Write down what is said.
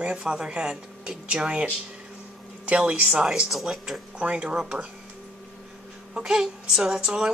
Grandfather had, big giant deli-sized electric grinder-upper. Okay, so that's all I